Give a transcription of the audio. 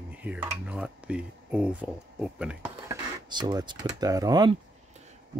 Here, not the oval opening. So let's put that on.